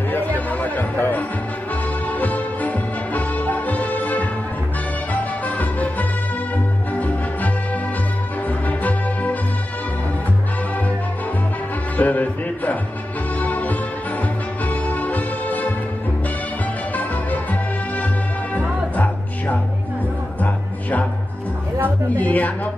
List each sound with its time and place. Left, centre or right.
0.1 s music: left
12.0 s music: left
16.9 s music: left
22.1 s music: left